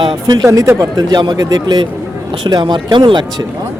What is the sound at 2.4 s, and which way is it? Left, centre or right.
Speech, right.